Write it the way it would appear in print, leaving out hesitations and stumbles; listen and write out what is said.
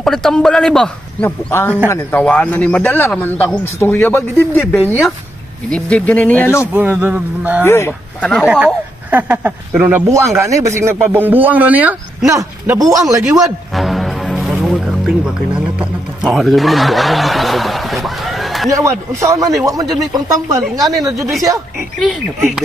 Palit tambal ani ba? Nabuangan ni tawanan ni madala ra man takog istorya ba gidibdib ba niya. Gidibdib gani niya no. Tanawa oh. Pero nabuang ka ni basig nagpabongbuang ra niya. Na, nabuang lagi wad. Ano acting ba kay nalata na ta. Ah, dito naman buangan dito ba ba? Nya wad, unsaon man ni wa man jud may pangtambal. Ingani na jud siya.